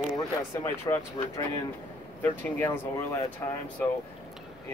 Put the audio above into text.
When we're working on semi-trucks, we're draining 13 gallons of oil at a time, so.